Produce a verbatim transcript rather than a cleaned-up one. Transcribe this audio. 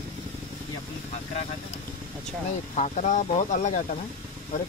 ये अपन खाकरा खाते हैं ना. अच्छा. नहीं, खाकरा बहुत अलग आइटम है और एक.